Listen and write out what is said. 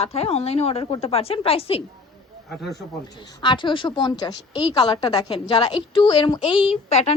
পাঠায়, অনলাইনে অর্ডার করতে পারছেন। প্রাইসিং 1850। 1850। এই কালারটা দেখেন, যারা একটু এই প্যাটার্ন।